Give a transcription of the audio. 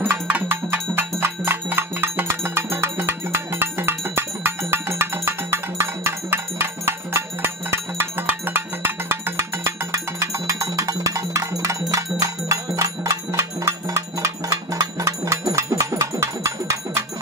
(no speech)